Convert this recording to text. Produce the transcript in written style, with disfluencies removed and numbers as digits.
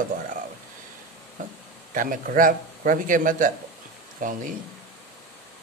သွားတာပါပဲနော်။ဒါမဲ့ graphical method ပေါ့ကောင်းပြီ။